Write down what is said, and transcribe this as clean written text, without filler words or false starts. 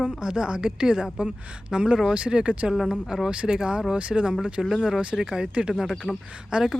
അത് അകറ്റിയത്. അപ്പം നമ്മൾ റോസറിയൊക്കെ ചൊല്ലണം, റോസറിയൊക്കെ ആ റോസറി നമ്മൾ ചൊല്ലുന്ന റോസറി കഴുത്തിട്ട് നടക്കണം. അതൊക്കെ.